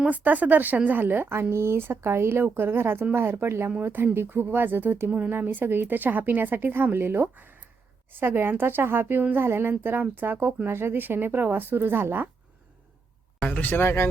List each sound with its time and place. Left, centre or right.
0.0 s speech: right
13.4 s speech: left